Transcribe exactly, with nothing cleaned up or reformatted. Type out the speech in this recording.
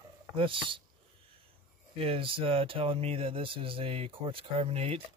This is uh, telling me that this is a quartz carbonate.